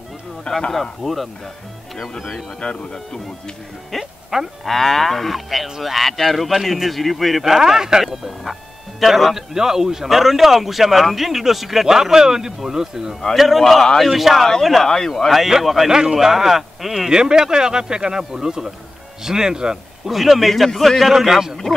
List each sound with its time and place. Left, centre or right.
0.5 s speech: left
1.0 s speech: centre
2.6 s speech: left
4.0 s a sound: centre
4.6 s a man's voice: centre
13.4 s speech: centre
14.9 s speech: centre
15.9 s a man's voice: centre
17.1 s a man's voice: centre
20.1 s speech: centre